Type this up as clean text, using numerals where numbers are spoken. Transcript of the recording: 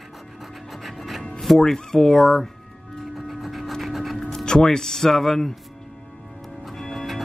44, 27.